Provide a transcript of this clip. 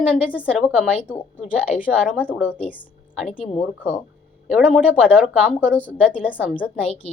नंदेचं सर्व कमाई तू तुझ्या ऐशो आरामात उडवतेस आणि ती मूर्ख एवढ्या मोठ्या पदावर काम करून सुद्धा तिला समजत नाही की.